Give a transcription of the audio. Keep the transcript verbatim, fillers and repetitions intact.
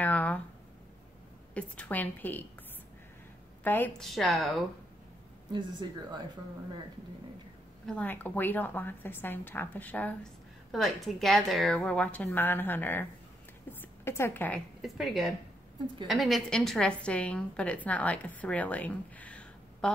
Now is Twin Peaks. Faith's show is The Secret Life of an American Teenager. We're like, we don't like the same type of shows. But like together, we're watching Mindhunter. It's it's okay. It's pretty good. It's good. I mean, it's interesting, but it's not like a thrilling.